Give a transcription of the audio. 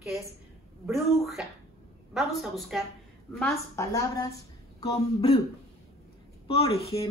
Que es bruja. Vamos a buscar más palabras con bru. Por ejemplo,